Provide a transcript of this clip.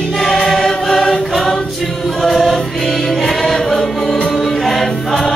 Never come to earth, we never would have found.